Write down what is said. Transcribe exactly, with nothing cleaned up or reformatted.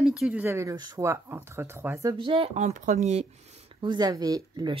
D'habitude, vous avez le choix entre trois objets. En premier, vous avez le